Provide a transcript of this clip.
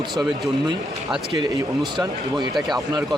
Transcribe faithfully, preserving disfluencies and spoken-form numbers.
উৎসবের জন্যই আজকের এই অনুষ্ঠান এবং এটাকে আপনার কথা।